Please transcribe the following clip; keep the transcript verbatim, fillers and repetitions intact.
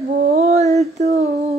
বলতো।